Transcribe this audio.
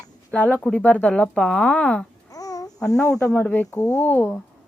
ಲಾಲ ಕುಡಿಬಾರ್ದಲ್ಲಪ್ಪ, ಅನ್ನ ಊಟ ಮಾಡಬೇಕು.